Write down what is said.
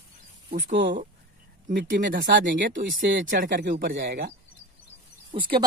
उसको मिट्टी में धंसा देंगे तो इससे चढ़ करके ऊपर जाएगा। उसके बाद।